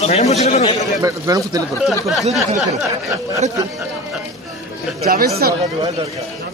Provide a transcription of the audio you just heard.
Madam को madam को तिलक करो, तिलक करो, तिलक करो। अरे जावेद सर।